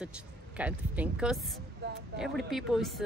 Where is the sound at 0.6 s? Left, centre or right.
Centre.